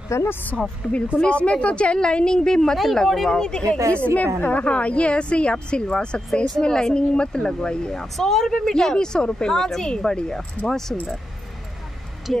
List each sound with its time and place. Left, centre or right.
0.3 s speech: left
0.6 s speech: centre
3.3 s a woman's voice: centre
3.9 s a woman's voice: left
10.9 s speech: centre
12.3 s speech: centre